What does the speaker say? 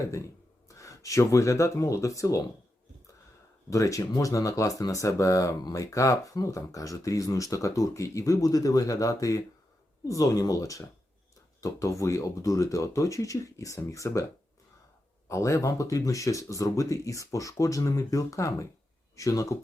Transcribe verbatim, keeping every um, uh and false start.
Щоб виглядати молодо в цілому. До речі, можна накласти на себе мейкап, ну там кажуть, різної штукатурки, і ви будете виглядати зовні молодше. Тобто ви обдурите оточуючих і самих себе. Але вам потрібно щось зробити із пошкодженими білками, що накопичуються.